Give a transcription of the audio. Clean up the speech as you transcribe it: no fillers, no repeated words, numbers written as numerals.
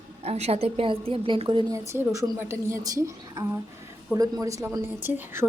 সাথে পেঁয়াজ দিয়ে ব্লেন্ড করে নিয়েছি, রসুন বাটা নিয়েছি, আর হলুদ মরিচ লবণ নিয়েছি।